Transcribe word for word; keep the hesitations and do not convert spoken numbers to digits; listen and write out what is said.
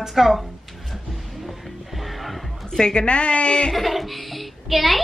Let's go. Say goodnight. Good night.